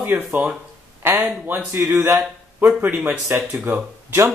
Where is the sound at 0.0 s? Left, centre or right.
Centre.